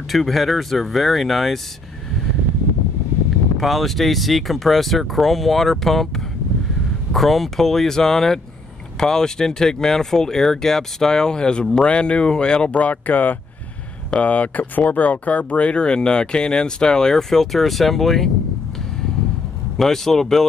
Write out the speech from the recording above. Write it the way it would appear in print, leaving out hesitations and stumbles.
Tube headers, they're very nice. Polished AC compressor, chrome water pump, chrome pulleys on it, polished intake manifold, air gap style, has a brand new Edelbrock 4-barrel carburetor and K&N style air filter assembly. Nice little billet.